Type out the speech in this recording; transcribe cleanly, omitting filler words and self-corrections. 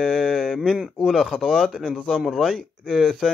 من أولى خطوات الانتظام الري.